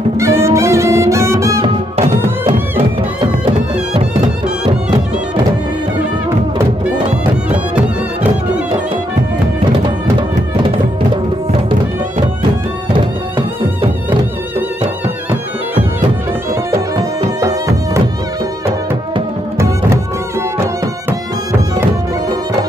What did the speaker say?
(no speech)